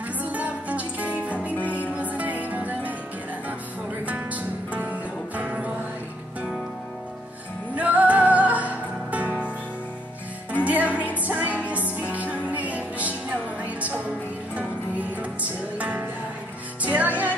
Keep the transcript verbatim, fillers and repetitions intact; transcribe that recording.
'Cause the love that you gave that we made wasn't able to make it enough for you to be open wide. No. And every time you speak her name, does she know how you told me you'd hold me until you died? Till you